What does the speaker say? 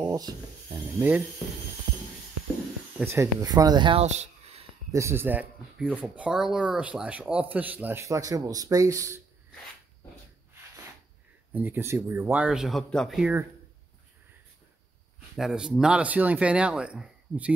Walls and the mid. Let's head to the front of the house. This is that beautiful parlor slash office slash flexible space. And you can see where your wires are hooked up here. That is not a ceiling fan outlet. You see